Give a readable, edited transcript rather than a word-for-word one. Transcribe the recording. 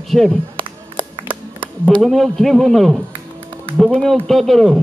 Чев, Богомил Трифонов, Богомил Тодоров.